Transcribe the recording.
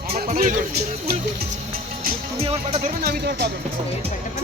আমার পাটা ধরবে। তুমি আমার পাটা ধরবে না, আমি তোমার পা ধরবো।